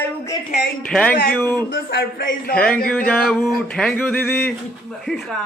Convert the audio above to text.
Thank you. Surprise. Thank you জামাইবাবু, thank you দিদি।